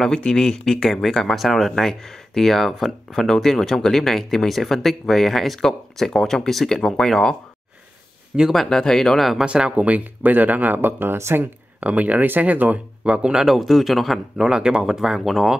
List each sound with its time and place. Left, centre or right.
0.0 s speech: centre
8.5 s speech: centre
9.4 s speech: centre; by 11.4 s right
11.8 s speech: right
13.0 s speech: right
13.5 s speech: centre
14.4 s speech: centre